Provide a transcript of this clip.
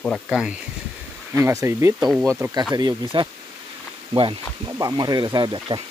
Por acá en la Ceibita u otro caserío quizás. Bueno, nos vamos a regresar de acá.